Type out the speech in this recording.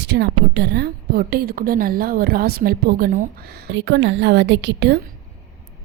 நான் போட்டுடுறேன். போட்டு இது கூட நல்லா ஒரு ரா ஸ்மெல் போகணும் வரைக்கும் நல்லா வதக்கிட்டு.